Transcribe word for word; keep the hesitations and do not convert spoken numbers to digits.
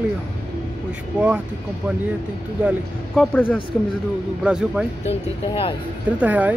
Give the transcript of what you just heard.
Ali, ó. O esporte, companhia, tem tudo ali. Qual o preço dessa camisa do, do Brasil, pai? Então, trinta reais. trinta reais.